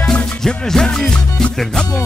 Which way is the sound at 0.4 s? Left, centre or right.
Centre.